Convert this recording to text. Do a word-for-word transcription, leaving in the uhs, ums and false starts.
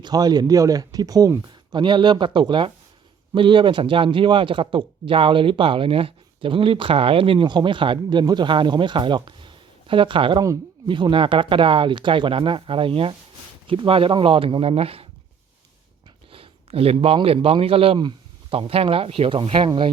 คอยเหรียญเดียวเลยที่พุ่ง ตอนนี้เริ่มกระตุกแล้ว ไม่รู้จะเป็นสัญญาณที่ว่าจะกระตุกยาวเลยหรือเปล่าเลยนะจะเพิ่งรีบขายแอดมินยังคงไม่ขายเดือนพฤษภาคมคงไม่ขายหรอก ถ้าจะขายก็ต้องมิถุนากรกฎาหรือไกลกว่านั้นนะอะไรเงี้ย คิดว่าจะต้องรอถึงตรงนั้นนะ เหรียญบ้องเหรียญบ้องนี่ก็เริ่มสองแท่งแล้วเขียวสองแท่งอะไร